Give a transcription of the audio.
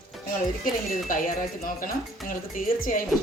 നിങ്ങൾ ഒരിക്കലെങ്കിലും ഇത് തയ്യാറാക്കി നോക്കണം. നിങ്ങൾക്ക് തീർച്ചയായും.